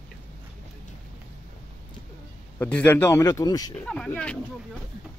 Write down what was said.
Dizlerinde ameliyat olmuş. Tamam, yardımcı oluyoruz.